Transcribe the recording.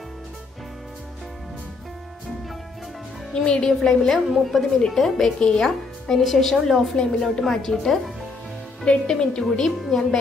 ഈ മീഡിയം ഫ്ലെയിമിൽ 30 minute bake ചെയ്യുക. അതിനുശേഷം ലോ ഫ്ലെയിമിലോട്ട് മാറ്റിയിട്ട് ഒരു 8 മിനിറ്റ് കൂടി ഞാൻ